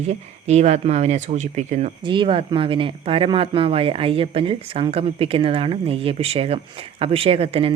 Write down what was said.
ജീവാത്മാവിനെ സൂചിപ്പിക്കുന്നു. ജീവാത്മാവിനെ പരമാത്മാവായ അയ്യപ്പനിൽ സംഗമിപ്പിക്കുന്നതാണ് നെയ്യഭിഷേകം. അഭിഷേകത്തിന്.